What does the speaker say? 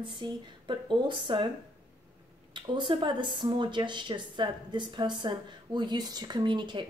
But also by the small gestures that this person will use to communicate.